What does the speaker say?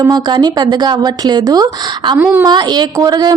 కానీ పెద్దగా అవ్వట్లేదు. అమ్మమ్మ ఏ కూరగాయ.